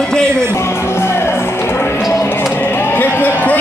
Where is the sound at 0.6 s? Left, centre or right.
Left.